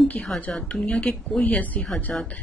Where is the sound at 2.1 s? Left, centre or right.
Left.